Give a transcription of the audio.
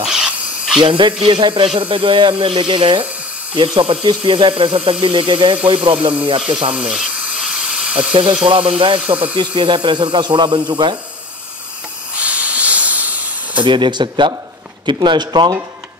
ये 100 PSI pressure पे जो है हमने लेके गए हैं, ये 125 PSI pressure तक भी लेके गए, कोई प्रॉब्लम नहीं है आपके सामने। अच्छे से सोडा बन रहा है, 125 PSI pressure का सोडा बन चुका है। और ये देख सकते हैं आप कितना स्ट्रॉन्ग।